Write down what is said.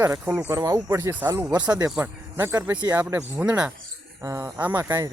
રખોલું કરવા આવવું પડશે ચાલુ વરસાદે પણ, નકર પછી આપણે ભૂંદણા આમાં કાંઈ.